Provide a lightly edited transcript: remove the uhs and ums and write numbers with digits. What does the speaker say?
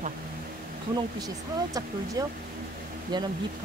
분홍빛이 살짝 돌지요? 얘는 미파.